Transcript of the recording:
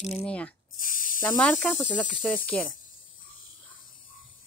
Chimenea. La marca, pues es la que ustedes quieran.